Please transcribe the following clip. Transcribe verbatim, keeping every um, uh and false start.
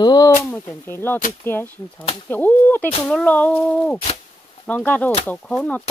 Ừ, mà chẳng chế lo thì tia xin thọ thì tia, u, tê tụ lo lo, lòng cá đồ tổ khấu nó.